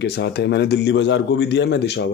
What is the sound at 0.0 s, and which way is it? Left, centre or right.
Speech, left.